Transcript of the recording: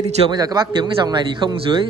Thị trường bây giờ các bác kiếm cái dòng này thì không dưới.